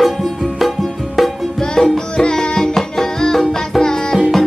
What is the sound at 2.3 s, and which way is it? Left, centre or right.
Music, left.